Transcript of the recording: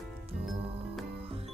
Tuh.